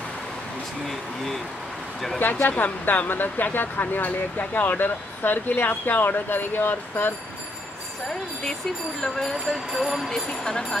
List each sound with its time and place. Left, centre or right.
0.8 s speech: centre
2.1 s speech: left
9.0 s speech: centre
9.7 s speech: centre